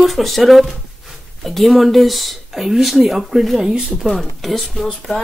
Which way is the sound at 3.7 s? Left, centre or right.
Centre.